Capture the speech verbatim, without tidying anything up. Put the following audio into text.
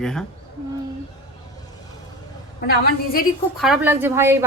হ্যাঁ। মানে আমার নিজেরই খুব খারাপ লাগছে ভাই এই।